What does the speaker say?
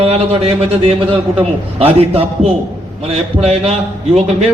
వాళ్ళతో ఏమవుతుంది ఏమవుతుంది అనుకుంటాము, అది తప్పు. మనం ఎప్పుడైనా యువకులు మేము.